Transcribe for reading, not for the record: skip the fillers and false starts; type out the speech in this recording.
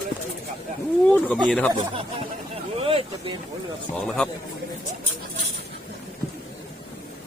นู้นก็มีนะครับ สองนะครับ